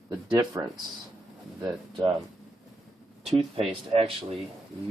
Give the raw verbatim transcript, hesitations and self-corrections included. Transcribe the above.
The difference that um, toothpaste actually